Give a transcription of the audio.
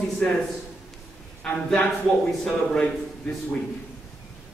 He says, and that's what we celebrate this week.